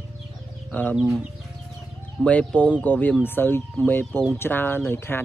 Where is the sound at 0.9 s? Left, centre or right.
Centre.